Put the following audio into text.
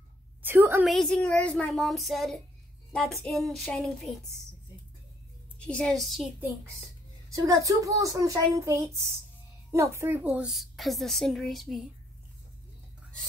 Two amazing rares, my mom said, that's in Shining Fates. She says she thinks. So we got two pulls from Shining Fates. No, three pulls, because the Cinderace V.